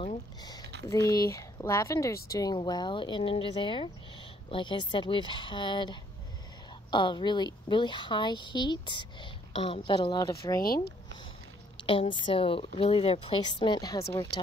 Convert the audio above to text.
The lavender's doing well in under there. Like I said, we've had a really, really high heat, but a lot of rain. And so really their placement has worked out.